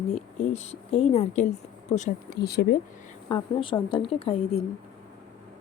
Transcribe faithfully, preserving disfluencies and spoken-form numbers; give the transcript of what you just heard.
এই এই নারকেল প্রসাদ হিসেবে আপনার সন্তানকে খাইয়ে দিন।